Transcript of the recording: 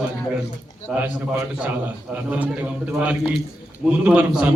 గారు రాసిన పాట చాలా అర్థవంతంగా ఉంటుంది. వారికి ముందు మనం.